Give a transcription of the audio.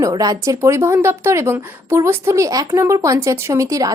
রাজ্যের পরিবহন দপ্তর এবং পূর্বস্থলী ১ নম্বর পঞ্চায়েত সমিতির।